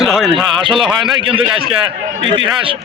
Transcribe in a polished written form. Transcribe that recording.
হ্যাঁ, আসলে হয় নাই, কিন্তু আজকে ইতিহাস।